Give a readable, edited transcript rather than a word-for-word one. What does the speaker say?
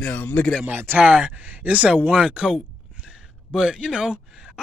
Now I'm looking at my tire. It's at one coat, but you know,